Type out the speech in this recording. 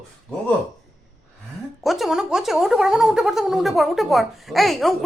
গো গো। করছে মনে করছে, উঠে পড় মনে, উঠে পড়তে মনে, উঠে পড়, উঠে পড়। এই।